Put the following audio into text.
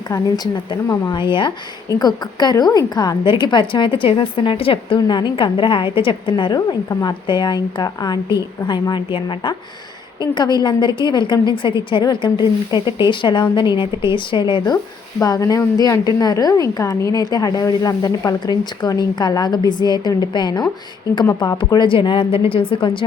ఇంకా నిల్చున్న అతను మా మాయ. ఇంకొక్కొక్కరు ఇంకా అందరికీ పరిచయం అయితే చేసేస్తున్నట్టు చెప్తూ ఉన్నాను. ఇంకా అందరూ హాయ్ అయితే చెప్తున్నారు. ఇంకా మా అత్తయ్య, ఇంకా ఆంటీ, హైమా ఆంటీ అనమాట. ఇంకా వీళ్ళందరికీ welcome drinks అయితే ఇచ్చారు. Welcome drink అయితే టేస్ట్ ఎలా ఉందో నేనైతే టేస్ట్ చేయలేదు, బాగానే ఉంది అంటున్నారు. ఇంకా నేనైతే హడావిడిలో అందరినీ పలకరించుకొని ఇంకా అలాగ బిజీ అయితే ఉండిపోయాను. ఇంకా మా పాప కూడా జనాలందరినీ చూసి కొంచెం.